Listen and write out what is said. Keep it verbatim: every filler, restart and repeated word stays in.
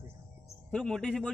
થોડુંક મોટી છે.